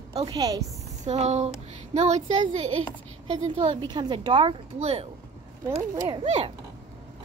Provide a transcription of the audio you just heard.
Okay, so no, it says until it becomes a dark blue. Really? Where? Where?